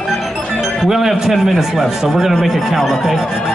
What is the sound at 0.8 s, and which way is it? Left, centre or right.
Speech, centre.